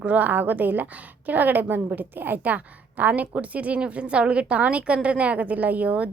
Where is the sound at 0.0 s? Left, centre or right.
Right.